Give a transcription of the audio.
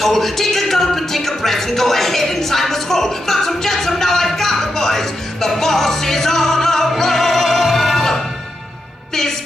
Take a gulp and take a breath and go ahead and sign the scroll. Flotsam jetsam, now I've got the boys. The boss is on a roll. This